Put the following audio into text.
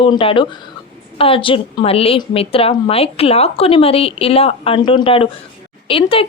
ఉంటాడు అర్జున్. మళ్ళీ మిత్ర మైక్ లాక్కుని మరీ ఇలా అంటుంటాడు, ఇంత.